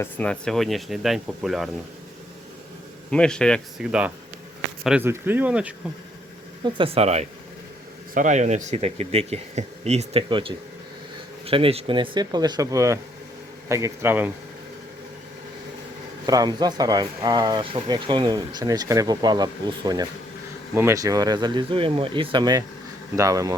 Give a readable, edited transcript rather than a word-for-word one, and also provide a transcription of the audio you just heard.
На сьогоднішній день популярно. Миші, як завжди, гризуть клейоночку. Ну, це сарай. В сараї вони всі такі дикі, їсти хочуть. Пшеничку не сипали, щоб так як травим за сараєм, а щоб якщо, ну, пшеничка не попала у сонях. Бо ми ж його реалізуємо і саме давимо.